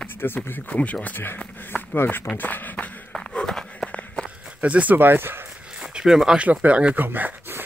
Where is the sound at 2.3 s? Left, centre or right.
Left.